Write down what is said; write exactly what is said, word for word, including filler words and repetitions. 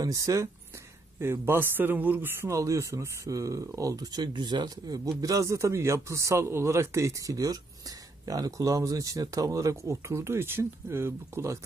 İse e, basların vurgusunu alıyorsunuz. E, oldukça güzel. E, bu biraz da tabii yapısal olarak da etkiliyor. Yani kulağımızın içine tam olarak oturduğu için e, bu kulaklık.